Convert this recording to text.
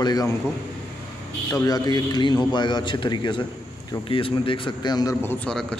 पड़ेगा हमको, तब जाके ये क्लीन हो पाएगा अच्छे तरीके से, क्योंकि इसमें देख सकते हैं अंदर बहुत सारा कचरा।